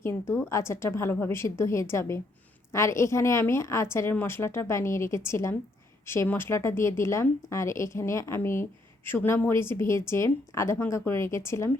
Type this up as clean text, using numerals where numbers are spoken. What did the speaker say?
কিন্তু আচারটা ভালোভাবে সিদ্ধ হয়ে যাবে। আর এখানে আমি আচারের মশলাটা বানিয়ে রেখেছিলাম, সেই মশলাটা দিয়ে দিলাম। আর এখানে আমি শুকনা মরিচ ভেজে আধা ভাঙ্গা করে রেখেছিলাম।